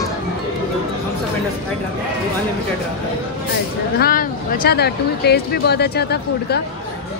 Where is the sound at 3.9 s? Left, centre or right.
Left.